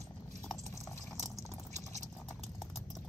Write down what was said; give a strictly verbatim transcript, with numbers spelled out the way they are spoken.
(no speech)